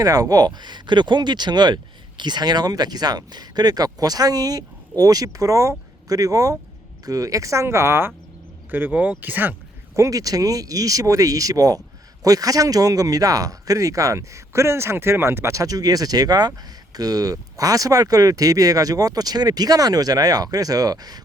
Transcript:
하고 그리고 공기층을 기상이라고 합니다. 기상. 그러니까 고상이 50% 그리고 그 액상과 그리고 기상 공기층이 25대 25 거의 가장 좋은 겁니다. 그러니까 그런 상태를 맞춰주기 위해서 제가 그 과습할 걸 대비해 가지고 또 최근에 비가 많이 오잖아요. 그래서